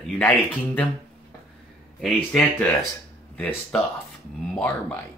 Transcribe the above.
United Kingdom. And he sent us this stuff, Marmite.